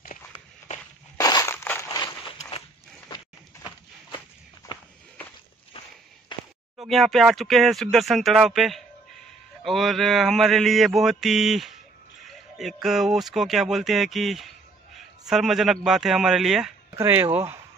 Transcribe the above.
लोग यहाँ पे आ चुके हैं सुदर्शन तड़ाव पे और हमारे लिए बहुत ही एक वो उसको क्या बोलते हैं कि शर्मजनक बात है हमारे लिए। देख रहे हो।